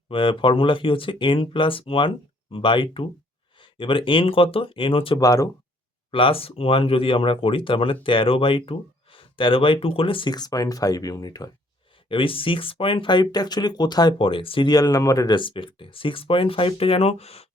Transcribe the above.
Formula কী হচ্ছে? N plus 1 by 2। এবারে N কত? এন হচ্ছে 12, প্লাস ওয়ান যদি আমরা করি, তার মানে 13 বাই 2। 13 বাই 2 করলে 6.5 ইউনিট হয়। এবার এই 6.5টা অ্যাকচুয়ালি কোথায় পড়ে সিরিয়াল নাম্বারের রেসপেক্টে? 6.5টা যেন।